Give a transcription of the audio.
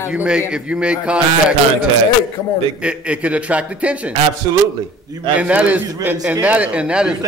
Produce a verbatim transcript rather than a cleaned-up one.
If you make, if you make contact with them, Contact. Hey, come on. They- it, it could attract attention. Absolutely. You And that is, He's really and, and that, and that is.